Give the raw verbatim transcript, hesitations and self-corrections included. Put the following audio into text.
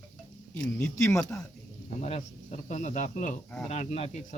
એ નીતિમત્તા હતી. અમારા સરપંચનો દાખલો ગ્રાન્ટ નાખી.